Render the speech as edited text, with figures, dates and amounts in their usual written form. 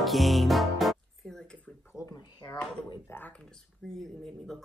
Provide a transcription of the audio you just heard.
Game. I feel like if we pulled my hair all the way back and just really made me look